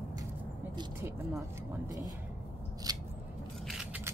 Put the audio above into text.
I need to take them out one day.